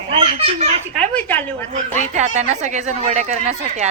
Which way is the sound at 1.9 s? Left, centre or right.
Right.